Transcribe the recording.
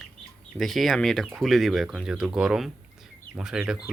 দেখি আমি এটা খুলে দিব এখন, যেহেতু গরম মশারিটা খুলে।